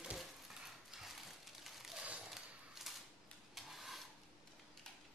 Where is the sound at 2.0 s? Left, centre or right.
Right.